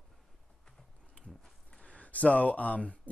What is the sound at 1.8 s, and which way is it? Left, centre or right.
Speech, left.